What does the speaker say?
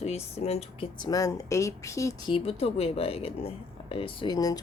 있으면 좋겠지만 APD부터 구해봐야겠네. 알 수 있는.